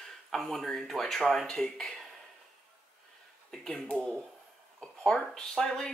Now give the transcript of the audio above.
I'm wondering, do I try and take the gimbal apart slightly?